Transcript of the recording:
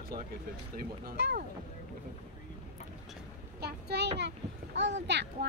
Looks like if it's steam whatnot. Oh. That's why I got all of that water.